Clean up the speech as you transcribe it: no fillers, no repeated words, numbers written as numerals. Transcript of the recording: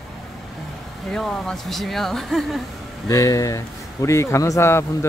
네, 데려와만 주시면. 네, 우리 간호사분들.